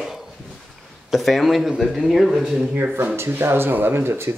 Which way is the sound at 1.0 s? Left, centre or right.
Centre.